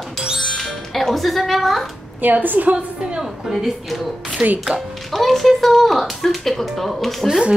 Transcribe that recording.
え、おすすめは？いや、私のおすすめはもうこれですけど、スイカ。美味しそう。酢ってこと？お酢？